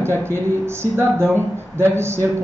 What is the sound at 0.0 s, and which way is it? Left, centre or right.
A woman's voice, right.